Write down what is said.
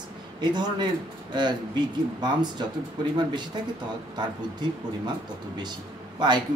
এই ধরনের বাম্পস যত পরিমাণ বেশি থাকে তার বুদ্ধির পরিমাণ তত বেশি বা আইকিউ।